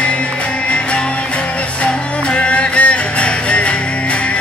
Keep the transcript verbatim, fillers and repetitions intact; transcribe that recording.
Going to the summer getaway.